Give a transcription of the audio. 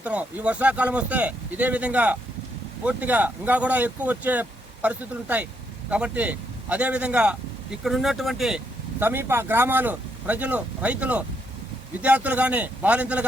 ఈ వర్షాకాలం వస్తే ఇదే విధంగా పూర్తిగా ఇంకా కూడా ఎక్కువ వచ్చే పరిస్థితులు ఉంటాయి. కాబట్టి అదేవిధంగా ఇక్కడ ఉన్నటువంటి సమీప గ్రామాలు ప్రజలు, రైతులు, విద్యార్థులు కానీ బాలింతలు.